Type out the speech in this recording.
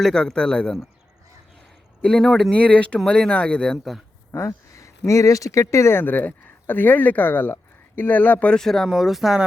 ಆಗ್ತಾ ಇಲ್ಲ ಇದನ್ನು. ಇಲ್ಲಿ ನೋಡಿ ನೀರು ಎಷ್ಟು ಮಲಿನ ಆಗಿದೆ ಅಂತ. ನೀರು ಎಷ್ಟು ಕೆಟ್ಟಿದೆ ಅಂದರೆ ಅದು ಹೇಳಲಿಕ್ಕಾಗಲ್ಲ. ಇಲ್ಲೆಲ್ಲ ಪರಶುರಾಮ ಅವರು ಸ್ನಾನ.